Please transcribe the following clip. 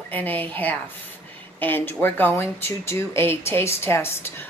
And a half. And we're going to do a taste test.